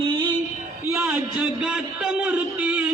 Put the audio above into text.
या जगात मूर्ती.